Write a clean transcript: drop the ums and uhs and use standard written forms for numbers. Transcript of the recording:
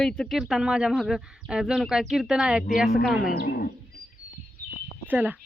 गाईचं कीर्तन माझ्या मागं जणू काय कीर्तन ऐकते असं काम आहे. चला.